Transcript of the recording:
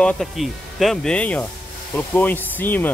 Aqui também, ó, colocou em cima.